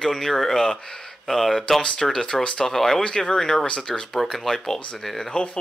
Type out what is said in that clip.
Go near a dumpster to throw stuff out. I always get very nervous that there's broken light bulbs in it, and hopefully.